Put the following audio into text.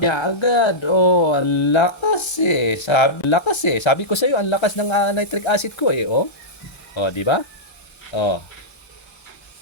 Niya agad. Oh, ang lakas eh. Sabi, lakas eh. Sabi ko sa iyo, ang lakas ng nitric acid ko eh. Oh. Oh, di ba? Oh.